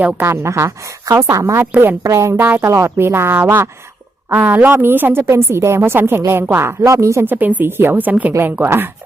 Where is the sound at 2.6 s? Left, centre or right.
Right.